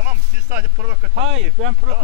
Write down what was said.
Tamam mı? Siz sadece provokatör. Hayır, ben